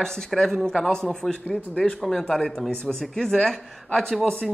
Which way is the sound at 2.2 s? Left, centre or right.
Centre.